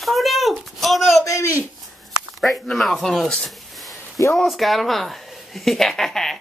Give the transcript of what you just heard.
Oh no! Oh no, baby! Right in the mouth almost. You almost got him, huh? Yeah.